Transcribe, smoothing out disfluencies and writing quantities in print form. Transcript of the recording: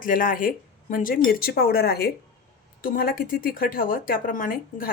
घातलेला आहे, म्हणजे मिरची पावडर आहे. तुम्हाला किती तिखट हवं त्याप्रमाणे घाला.